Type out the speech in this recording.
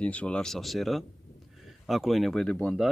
Din solar sau seră. Acolo e nevoie de bandaj.